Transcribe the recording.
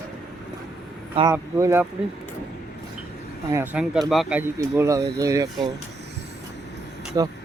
આ ડોલ આપણી અહીંયા શંકર બાકાજી કી બોલાવે, જોઈ શકો તો.